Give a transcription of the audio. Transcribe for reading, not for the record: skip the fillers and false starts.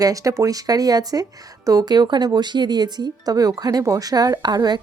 গ্যাসটা পরিষ্কারই আছে, তো ওকে ওখানে বসিয়ে দিয়েছি। তবে ওখানে বসার আরও এক